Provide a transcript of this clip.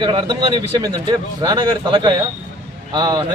ఇక్కడ అర్థం కాని విషయం ఏంటంటే రానా గారి తలకాయ ఆ.